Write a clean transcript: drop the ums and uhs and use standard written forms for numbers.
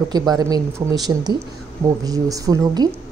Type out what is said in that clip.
के बारे में इंफॉर्मेशन दी वो भी यूज़फुल होगी।